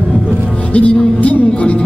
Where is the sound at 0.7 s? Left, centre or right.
Left.